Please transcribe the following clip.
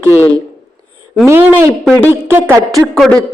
கேள். மீனை பிடிக்க கற்றுக்.